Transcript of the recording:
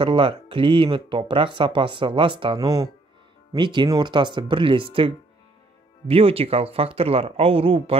Климат, топырақ сапасы, ластану, мекен ортасы, бірлестік, биотикалық факторлар, ауру.